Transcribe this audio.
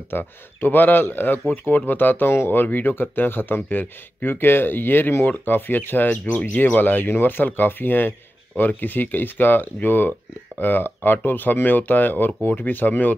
तो बहरहाल कुछ कोड बताता हूँ और वीडियो करते हैं ख़त्म फिर, क्योंकि ये रिमोट काफ़ी अच्छा है जो ये वाला है, यूनिवर्सल काफ़ी हैं और किसी का इसका जो ऑटो सब में होता है और कोड भी सब में होता।